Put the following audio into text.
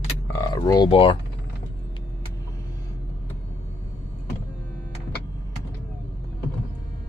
Roll bar.